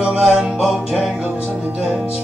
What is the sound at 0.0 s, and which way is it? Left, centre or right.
Music, centre.